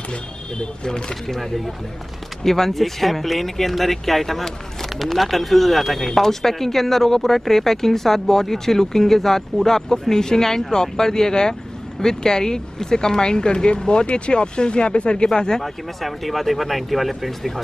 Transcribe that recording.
ये देखिए 160 में आ जाएगी प्लेन। ये 160 में प्लेन के अंदर एक क्या आइटम है, बंदा कंफ्यूज हो जाता है कहीं। पाउच पैकिंग के अंदर होगा, पूरा ट्रे पैकिंग के साथ, बहुत ही अच्छी लुकिंग के साथ, पूरा आपको finishing and proper दिया गया है विद कैरी, इसे कंबाइन करके बहुत ही अच्छे ऑप्शंस यहाँ पे सर के पास है। बाकी मैं 70 के बाद एक बार 90 वाले प्रिंट्स दिखा।